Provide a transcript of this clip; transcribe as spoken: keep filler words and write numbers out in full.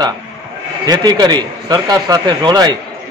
જેથી કરી સરકાર સાથે જોડાઈ.